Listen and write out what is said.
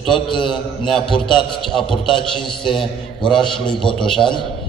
Tot a purtat cinste orașului Botoșani.